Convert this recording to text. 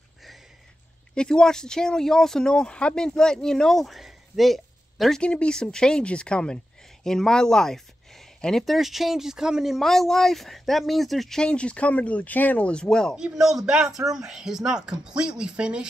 If you watch the channel, you also know I've been letting you know that there's going to be some changes coming in my life. And if there's changes coming in my life, that means there's changes coming to the channel as well. Even though the bathroom is not completely finished,